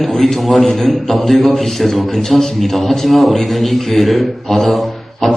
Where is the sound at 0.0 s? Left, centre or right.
Centre.